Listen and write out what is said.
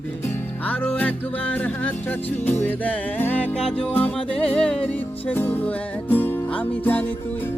আরো একবার হাতটা ছুঁয়ে দেখ, আজও আমাদের ইচ্ছেগুলো এক। আমি জানি তুই।